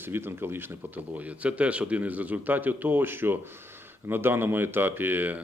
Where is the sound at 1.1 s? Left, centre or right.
Right.